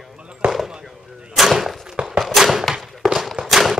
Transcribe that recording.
Malakas naman.